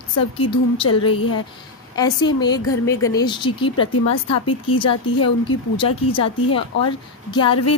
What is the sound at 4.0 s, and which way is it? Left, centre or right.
Speech, left.